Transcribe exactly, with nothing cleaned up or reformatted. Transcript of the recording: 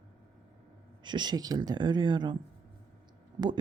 Şu şekilde örüyorum. Bu.